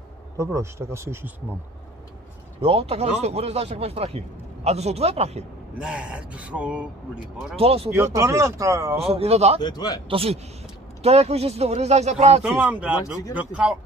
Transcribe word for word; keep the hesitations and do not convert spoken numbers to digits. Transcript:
Dobroš, tak asi už nic nemám. Jo, tak ale když to odevzdáš, tak máš prachy. A to jsou tvoje prachy. Ne, to jsou Liborovi. Jo, Tohle jsou tvoje prachy. tohle to jo. To jsou, je to tak? To je tvoje. To si, to je jako, že si to odevzdáš za práci. Kam to mám dát? Do, do kal...